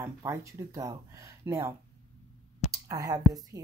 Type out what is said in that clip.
I invite you to go. Now, I have this here.